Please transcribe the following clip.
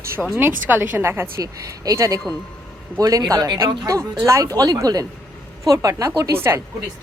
Next collection দেখাচ্ছি, এইটা দেখুন গোল্ডেন কালার, একদম light olive golden, four part না, কোটি স্টাইল। কোটি।